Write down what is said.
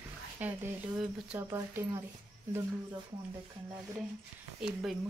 ये देख लो, ये बच्चा पार्टी म्हारी दोनों पूरा फोन देखण लग रहे हैं। एक भाई।